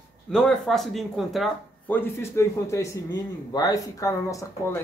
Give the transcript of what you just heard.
Não é fácil de encontrar, foi difícil de eu encontrar esse Mini, vai ficar na nossa coleção.